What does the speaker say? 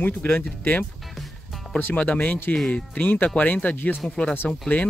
Muito grande de tempo, aproximadamente 30, 40 dias com floração plena.